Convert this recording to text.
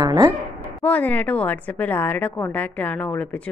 അപ്പോൾ അതിനായിട്ട് വാട്സപ്പിൽ ആരുടെ കോണ്ടാക്റ്റ് ആണോ ഒളിപ്പിച്ച്